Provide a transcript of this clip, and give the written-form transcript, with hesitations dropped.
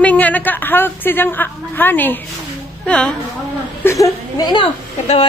May nga nakahag si Jang Hani. Na. Ni no, katawa.